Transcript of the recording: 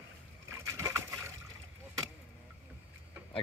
I